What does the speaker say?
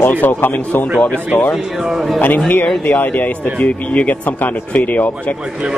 Also coming soon to Ovi Store. And in here the idea is that you get some kind of 3D object.